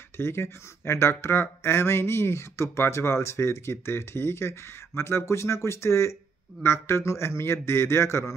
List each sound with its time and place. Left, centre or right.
0.2 s speech: left